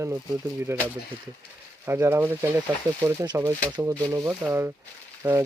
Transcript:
নতুন নতুন ভিডিওর আপডেট পেতে। আর যারা আমাদের চ্যানেল সাবস্ক্রাইব করেছেন সবাইকে অসংখ্য ধন্যবাদ। আর